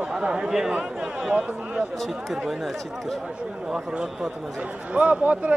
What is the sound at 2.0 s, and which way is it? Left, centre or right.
Speech, centre.